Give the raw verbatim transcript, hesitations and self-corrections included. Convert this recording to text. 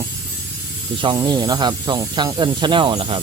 ที่ช่องนี้นะครับ ช่องช่างเอิ้น Channel นะครับ